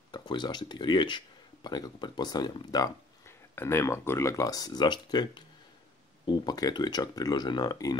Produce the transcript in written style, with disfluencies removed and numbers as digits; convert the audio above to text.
Kakvoj zaštiti je riječ, pa nekako pretpostavljam da nema Gorilla Glass zaštite. U paketu je čak priložena i